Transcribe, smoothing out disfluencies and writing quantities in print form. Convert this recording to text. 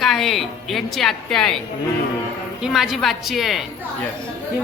आहे, यांची आत्या आहे. ही माझी बाची आहे. येस. ही.